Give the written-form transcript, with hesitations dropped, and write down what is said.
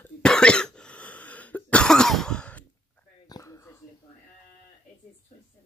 Very good motto to live by. It is 27.